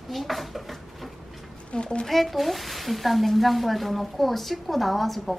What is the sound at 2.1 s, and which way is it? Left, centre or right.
A woman's voice, centre.